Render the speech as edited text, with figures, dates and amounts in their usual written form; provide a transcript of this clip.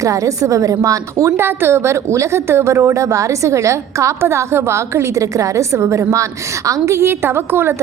சிவபெருமான். உண்டா தேவர் உலக தேவரோட வாரிசுகளை காப்பதாக வாக்களித்திருக்கிறாரு சிவபெருமான். அங்கேயே தவக்கோலத்தை